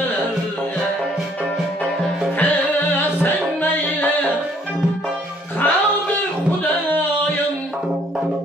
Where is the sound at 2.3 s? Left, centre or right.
Left.